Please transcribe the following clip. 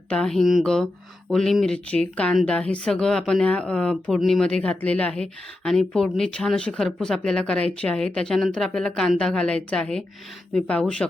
हिंग, ओली मिरची, कांदा हे सगळं आपण या फोडणीमध्ये घातलेलं आहे आणि फोडणी छान अशी खरपूस आपल्याला करायची आहे. त्याच्यानंतर आपल्याला कांदा घालायचा आहे. तुम्ही पाहू शकता.